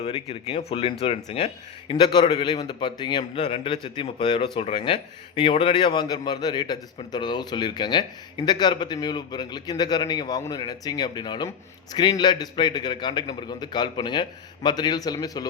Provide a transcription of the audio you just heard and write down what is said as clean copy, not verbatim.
வரைக்கும் இருக்குங்க. ஃபுல் இன்சூரன்ஸுங்க. இந்த காரோட விலை வந்து பார்த்தீங்க அப்படின்னா 2,30,000 ரூபா சொல்கிறாங்க. நீங்கள் உடனடியாக வாங்குற மாதிரி இருந்தால் ரேட் அட்ஜஸ்ட் பண்ணி தரதாகவும் சொல்லியிருக்காங்க. இந்த காரை பற்றி மேலும் விவரங்களுக்கு, இந்த காரை நீங்கள் வாங்கணும்னு நினச்சிங்க அப்படின்னாலும் ஸ்க்ரீனில் டிஸ்பிளே இருக்கிற கான்டாக்ட் நம்பருக்கு வந்து கால் பண்ணுங்கள். மற்ற டீட்டெயில்ஸ் எல்லாமே சொல்லுவாங்க.